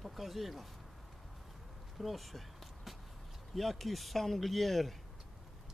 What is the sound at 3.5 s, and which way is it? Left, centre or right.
Speech, centre.